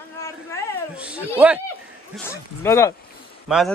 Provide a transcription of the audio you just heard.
ओइ नजा। माछा।